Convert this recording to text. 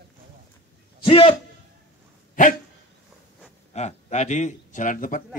Siap. Hek. Nah, tadi jalan tempat.